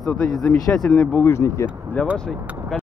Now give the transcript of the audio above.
Вот эти замечательные булыжники для вашей.